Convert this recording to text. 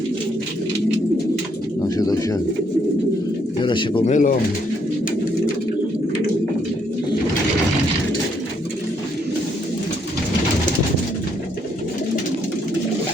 Tam się nieraz się pomylą.